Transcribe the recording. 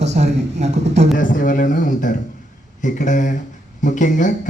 ఒకసారి నాకు ప్రజాసేవలోనే ఉంటారు. ఇక్కడ ముఖ్యంగా.